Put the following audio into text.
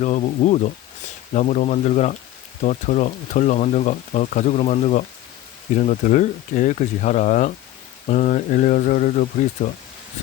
Of wood, 나무로 만들거나 또 털로 만든 거, 또 가죽으로 만든 거 이런 것들을 깨끗이 하라. Eleazar the priest.